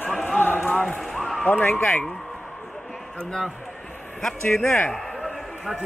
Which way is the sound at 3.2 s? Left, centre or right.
Centre.